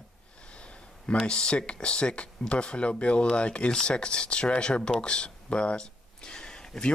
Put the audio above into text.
My sick, sick Buffalo Bill like insect treasure box. But if you